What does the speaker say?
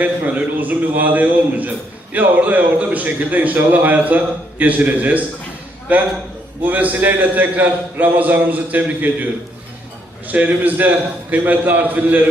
Etmeyin, öyle uzun bir vade olmayacak. Ya orada ya orada bir şekilde inşallah hayata geçireceğiz. Ben bu vesileyle tekrar Ramazanımızı tebrik ediyorum. Şehrimizde kıymetli Artvinlilerimiz.